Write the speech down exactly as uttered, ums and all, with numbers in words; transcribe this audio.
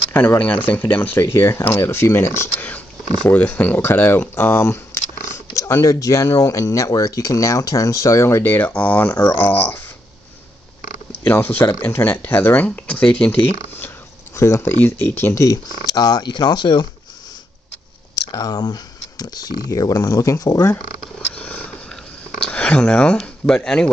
Kind of running out of things to demonstrate here. I only have a few minutes before this thing will cut out. Um, under General and Network, you can now turn cellular data on or off. You can also set up internet tethering with A T and T. For those that use A T and T. Uh, you can also, um, let's see here, what am I looking for? I don't know. But anyway.